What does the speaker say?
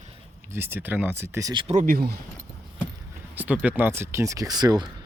213 тисяч пробігу, 115 кінських сил.